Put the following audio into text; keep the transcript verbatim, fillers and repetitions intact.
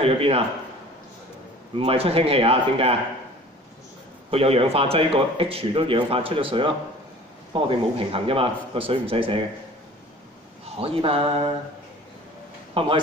去咗邊啊？唔係出氫氣啊？點解？佢有氧化劑，個 H 都氧化出咗水咯。不過我哋冇平衡啫嘛，個水唔使寫嘅，可以嘛？開唔開？